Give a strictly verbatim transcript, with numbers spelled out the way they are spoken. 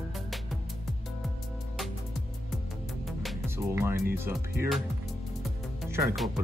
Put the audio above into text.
All right, so we'll line these up here. Just trying to come up with